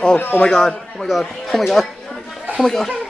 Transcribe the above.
Oh, oh my god, oh my god, oh my god, oh my god.